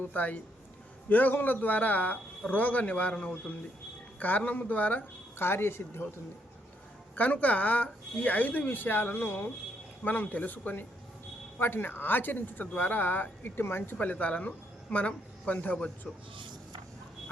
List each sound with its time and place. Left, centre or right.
0.1 s speech: left
4.2 s speech: left
5.4 s speech: left
7.2 s speech: left
10.0 s speech: left
14.0 s speech: left